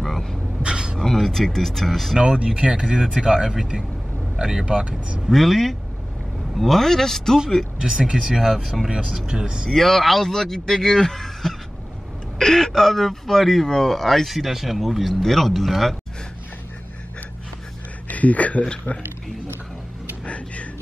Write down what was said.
Bro, I'm gonna take this test. No, you can't, because you have to take out everything out of your pockets. Really? What? That's stupid. Just in case you have somebody else's piss. Yo, I was lucky thinking. That'd been funny, bro. I see that shit in movies. They don't do that. He could.